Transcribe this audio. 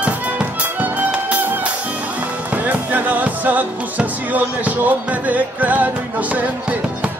Frente a las acusaciones yo me declaro inocente.